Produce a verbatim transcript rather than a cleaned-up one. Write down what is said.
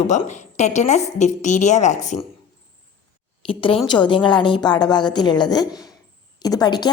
രൂപം tetanus diphtheria vaccine. ഇത്രയും ചോദ്യങ്ങളാണ് ഈ പാഠഭാഗത്തിലുള്ളത്. ഇത് പഠിക്കാൻ.